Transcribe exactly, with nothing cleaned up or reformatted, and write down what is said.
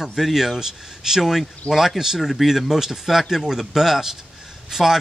Videos showing what I consider to be the most effective or the best five.